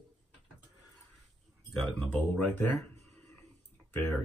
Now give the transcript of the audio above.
Got it in the bowl right there. Very